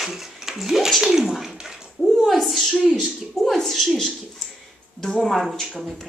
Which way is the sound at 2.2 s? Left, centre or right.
Centre.